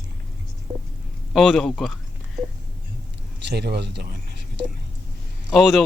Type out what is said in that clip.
ও দেখউক্কা। চাইরো বাজু দেখইন, অসুবিধা নাই। ও দেখউক্কা।